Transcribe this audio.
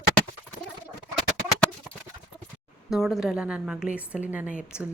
ನೋಡಿದ್ರಲ್ಲ, ನನ್ನ ಮಗಳು ಎಷ್ಟು ಸಲ ನನ್ನ ಎಬ್ಸಿದ್ಲು.